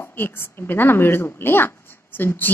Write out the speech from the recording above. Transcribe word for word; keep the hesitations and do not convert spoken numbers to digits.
X இப்படி தான் நம்ம எழுதுவோம் இல்லையா? ஸோ.